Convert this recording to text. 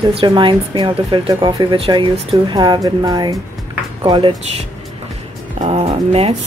This reminds me of the filter coffee which I used to have in my college mess.